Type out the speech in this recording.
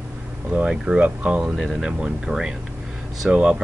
Although I grew up calling it an M1 Garand. So I'll